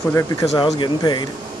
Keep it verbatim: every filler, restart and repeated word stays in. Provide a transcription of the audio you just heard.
With it because I was getting paid.